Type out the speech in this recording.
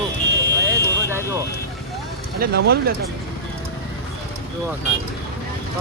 એ દોરો જાય જો. એટલે નમલું લેતા. જો ખાલી.